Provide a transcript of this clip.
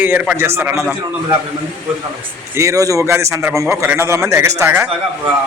ఏర్పాటు చేస్తారు అన్నదానం? 250 మందికి భోజనాలు వస్తాయి. ఈ రోజు ఉగాది సందర్భంగా ఒక 200 మంది ఎక్స్ట్రాగా.